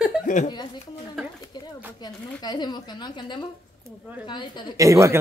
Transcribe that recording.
Y así como la Nati, creo, porque nunca decimos que no, que andemos carita de Es igual que